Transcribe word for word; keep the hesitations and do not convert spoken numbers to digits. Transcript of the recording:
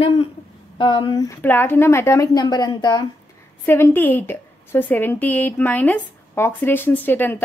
Platinum atomic number ఎంత? Seventy eight. So seventy eight minus oxidation state ఎంత?